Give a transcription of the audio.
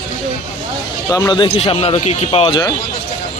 তো আমরা দেখি সামনে আরো কি কি পাওয়া যায়।